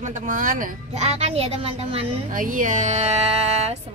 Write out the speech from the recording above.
Teman-teman. Doakan ya teman-teman. Oh iya.